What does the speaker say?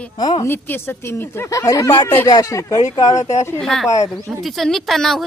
नित्य सत्य मित. हरिपाठ जाशी कळी काळ त्याशी न पाय दृष्टी. मग तिचं नीता नाव.